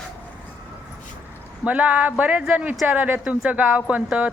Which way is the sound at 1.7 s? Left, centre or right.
Centre.